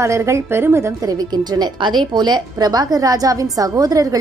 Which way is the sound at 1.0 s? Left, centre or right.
Right.